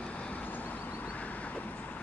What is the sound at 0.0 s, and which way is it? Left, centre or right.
Vehicle, left.